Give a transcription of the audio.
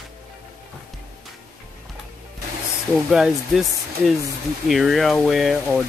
So guys, this is the area where our